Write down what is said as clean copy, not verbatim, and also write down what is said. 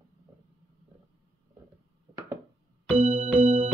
(no speech)